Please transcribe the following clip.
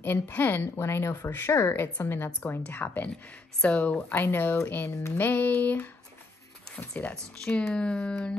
In pen, when I know for sure it's something that's going to happen. So I know in May, let's see, that's June.